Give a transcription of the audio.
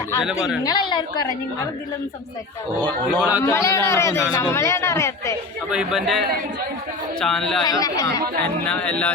നിങ്ങളെല്ലാവർക്കും അറിയാം, നിങ്ങൾ ഇതിലൊന്നും സംസാരിക്കാം. നമ്മളെയാണ് അറിയാത്തത്, നമ്മളെയാണ് അറിയാത്തത്. അപ്പൊ ഹിബന്റെ ചാനലായ എന്ന എല്ലാ.